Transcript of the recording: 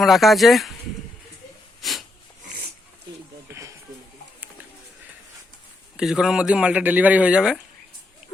রাখা আছে। কিছুক্ষণের মধ্যেই মালটা ডেলিভারি হয়ে যাবে।